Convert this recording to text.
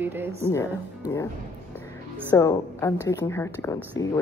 Days. Yeah. So I'm taking her to go and see.